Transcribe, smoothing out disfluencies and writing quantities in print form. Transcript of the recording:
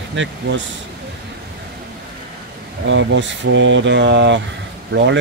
Technik, was von der Blaule.